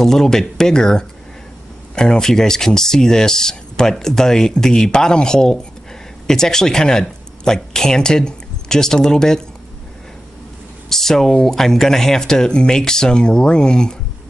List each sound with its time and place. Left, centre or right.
0.0 s speech: centre
10.9 s speech: centre